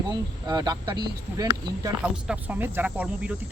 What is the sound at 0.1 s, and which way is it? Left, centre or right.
Speech, centre.